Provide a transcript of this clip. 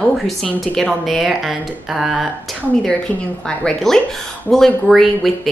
Who seem to get on there and tell me their opinion quite regularly will agree with